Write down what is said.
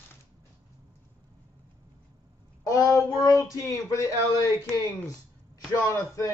All-World Team for the LA Kings, Jonathan.